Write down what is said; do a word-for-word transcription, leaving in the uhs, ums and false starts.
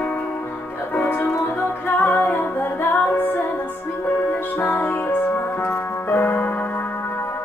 Kad dođemo do kraja, bar da se nasmiješ na izmak.